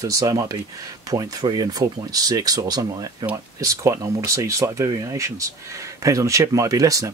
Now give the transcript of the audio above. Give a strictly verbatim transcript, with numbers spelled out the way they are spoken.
So it might be point three and four point six or something like that. You know, it's quite normal to see slight variations. Depends on the chip, it might be less than that.